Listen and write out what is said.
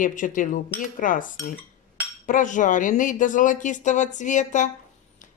Репчатый лук, не красный, прожаренный до золотистого цвета.